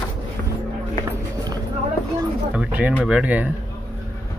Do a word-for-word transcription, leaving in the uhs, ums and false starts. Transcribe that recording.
अभी ट्रेन में बैठ गए हैं।